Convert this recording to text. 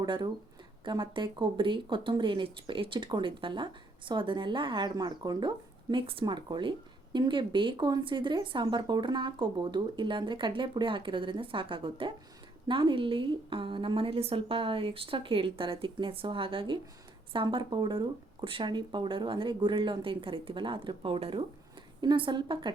Powder ಮತ್ತು ಕೊಬ್ಬರಿ, ಕೊತ್ತಂಬರಿ ಏನು ಹೆಚ್ಚಿಟ್ಕೊಂಡಿದ್ವಲ್ಲ, ಸೊ ಅದನ್ನೆಲ್ಲ ಆ್ಯಡ್ ಮಾಡಿಕೊಂಡು ಮಿಕ್ಸ್ ಮಾಡ್ಕೊಳ್ಳಿ. ನಿಮಗೆ ಬೇಕು ಅನಿಸಿದರೆ ಸಾಂಬಾರು ಪೌಡ್ರನ್ನ ಹಾಕ್ಕೋಬೋದು, ಇಲ್ಲಾಂದರೆ ಕಡಲೆ ಪುಡಿ ಹಾಕಿರೋದ್ರಿಂದ ಸಾಕಾಗುತ್ತೆ. ನಾನಿಲ್ಲಿ ನಮ್ಮ ಮನೇಲಿ ಸ್ವಲ್ಪ ಎಕ್ಸ್ಟ್ರಾ ಕೇಳ್ತಾರೆ ತಿಕ್ನೆಸ್ಸು, ಹಾಗಾಗಿ ಸಾಂಬಾರು ಪೌಡರು, ಕುರ್ಸಾಣಿ ಪೌಡರು, ಅಂದರೆ ಗುರೆಳ್ಳು ಅಂತ ಏನು ಕರಿತೀವಲ್ಲ ಅದ್ರ ಪೌಡರು, ಇನ್ನೊಂದು ಸ್ವಲ್ಪ.